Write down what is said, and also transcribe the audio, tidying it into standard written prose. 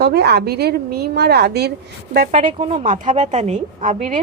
তবে আবিরের মিম আর আদির ব্যাপারে কোনো মাথা ব্যথা নেই। আবিরের।